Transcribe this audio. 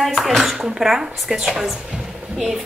Esquece de comprar, esquece de fazer. E